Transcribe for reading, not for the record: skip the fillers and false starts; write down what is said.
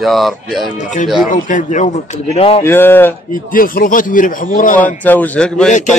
يا ربي امين. كنبيعوا من قلبنا. يا يدي الخروفات ويربح مورانا. وانت وجهك باين.